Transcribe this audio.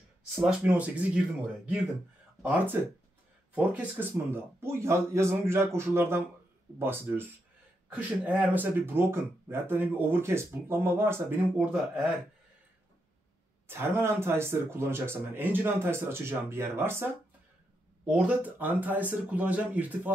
Slash 1018'i girdim oraya. Girdim. Artı forecast kısmında bu yazın güzel koşullardan bahsediyoruz. Kışın eğer mesela bir broken veyahut da bir overcast, bulutlanma varsa benim orada eğer thermal anti-ice'ları kullanacaksam, yani engine anti-ice'ları açacağım bir yer varsa orada anti-ice'ları kullanacağım irtifa.